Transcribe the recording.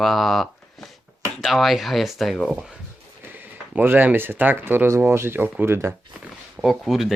I dawaj jest tego. Możemy się tak to rozłożyć. O kurde. O kurde.